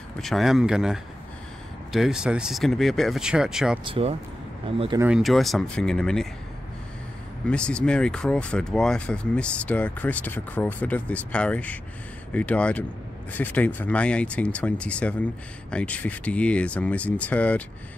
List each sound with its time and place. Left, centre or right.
0.2 s speech: centre
3.8 s speech: right
5.0 s speech: centre
7.4 s speech: centre